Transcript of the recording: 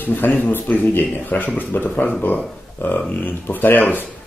Механизм воспроизведения. Хорошо бы, чтобы эта фраза повторялась.